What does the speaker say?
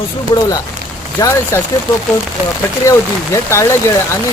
महसूल बुडवला. ज्या शासकीय प्रक्रिया होती हे टाळल्या गेल्या आणि.